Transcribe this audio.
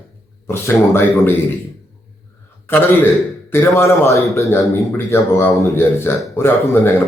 പ്രശ്നങ്ങൾ ഉണ്ടായിക്കൊണ്ടേയിരിക്കും. കടലിൽ തിരമാല മാറിയിട്ട് ഞാൻ മീൻ പിടിക്കാൻ പോകാമെന്ന് വിചാരിച്ചാൽ ഒരാൾക്കും തന്നെ അങ്ങനെ.